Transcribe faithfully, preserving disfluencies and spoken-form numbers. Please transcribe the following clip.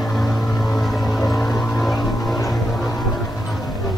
(no speech)